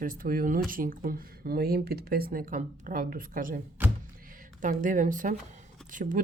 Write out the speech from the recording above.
Через твою внученьку, моїм підписникам правду скажи. Так, дивимося, чи буде.